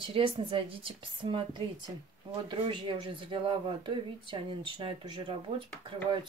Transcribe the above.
Интересно, зайдите, посмотрите. Вот дрожжи я уже залила водой, видите, они начинают уже работать, покрывают.